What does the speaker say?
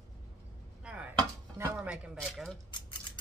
All right, now we're making bacon.